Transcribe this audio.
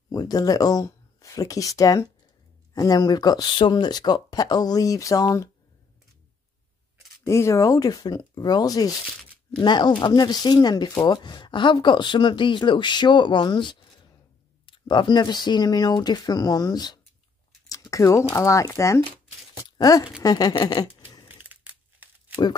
With the little flicky stem. And then we've got some that's got petal leaves on. These are all different roses. Metal. I've never seen them before. I have got some of these little short ones, but I've never seen them in all different ones. Cool. I like them. We've